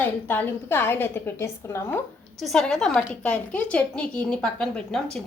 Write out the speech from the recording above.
తాలింపుకి oil అయితే పెట్టేసుకున్నాము. చూసారు కదా, మట్టికాయలకి చట్నీకి ఇన్ని పక్కన పెట్టినాం.